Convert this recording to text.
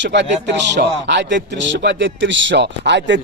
কয় 3300, আয় 3300, কয় 3300, আয়।